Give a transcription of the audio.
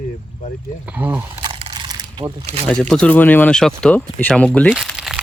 আচ্ছা, প্রচুর পরিমাণে শক্ত এই শামুকগুলি।